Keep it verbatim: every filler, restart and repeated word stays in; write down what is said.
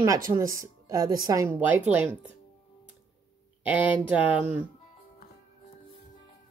Much on this uh, the same wavelength, and um,